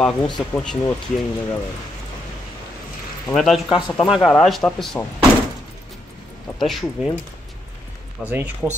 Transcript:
Bagunça continua aqui ainda, galera. Na verdade o carro só tá na garagem, tá, pessoal? Tá até chovendo. Mas a gente conseguiu.